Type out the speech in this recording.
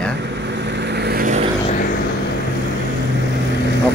Ya.